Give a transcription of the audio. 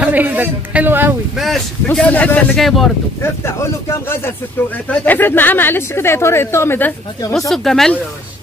إيدك حلو قوي. ماشي. بص الحتة اللي جاية برضه. افتح قول له كام غزل؟ افرد معاه معلش كده يا طارق الطقم ده. بصوا الجمال.